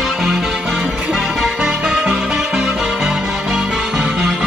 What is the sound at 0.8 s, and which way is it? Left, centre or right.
Music, right.